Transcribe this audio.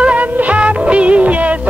And happy, yes.